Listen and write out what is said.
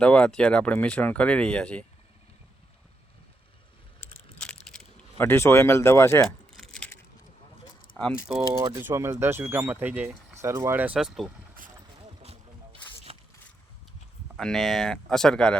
દવા અત્યારે આપણે મિશ્રણ કરી રહ્યા છીએ. 250 ml દવા છે. આમ તો 250 ml 10 વીઘામાં થઈ જાય. સરવાળે સસ્તું અને અસરકારક.